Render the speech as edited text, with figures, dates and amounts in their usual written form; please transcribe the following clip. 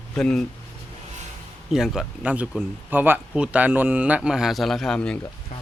เพิ่น อิหยังก็นามสกุลภวะภูตานนท์ณมหาสารคามอิหยังก็